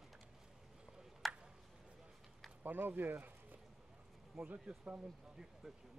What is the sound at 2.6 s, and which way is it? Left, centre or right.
Speech, right.